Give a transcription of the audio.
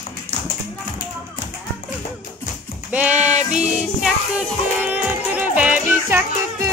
Baby shark, baby shark.